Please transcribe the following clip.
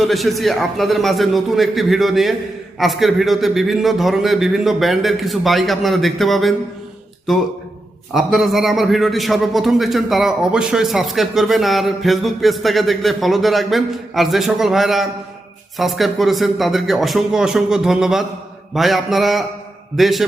চলে এসেছি আপনাদের মাঝে নতুন একটি ভিডিও নিয়ে। আজকের ভিডিওতে বিভিন্ন ধরনের বিভিন্ন ব্র্যান্ডের কিছু বাইক আপনারা দেখতে পাবেন। তো আপনারা যারা আমার ভিডিওটি সর্বপ্রথম দেখছেন তারা অবশ্যই সাবস্ক্রাইব করবেন, আর ফেসবুক পেজ থেকে দেখলে ফলো দিয়ে রাখবেন। আর যে সকল ভাইরা সাবস্ক্রাইব করেছেন তাদেরকে অসংখ্য অসংখ্য ধন্যবাদ। ভাই, আপনারা দেশ।